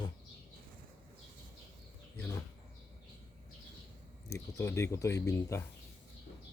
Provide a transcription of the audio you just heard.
Yan o. Di ko to ibinta.